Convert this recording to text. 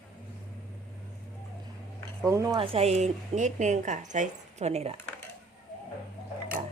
ผงนัวใส่นิดนึงค่ะ ใส่ส่วนนี้ล่ะ ค่ะ